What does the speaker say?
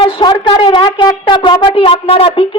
সরকারের এক একটা প্রপার্টি আপনারা বিক্রি।